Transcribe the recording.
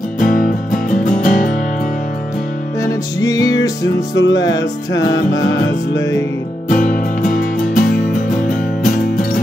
And it's years since the last time I was laid.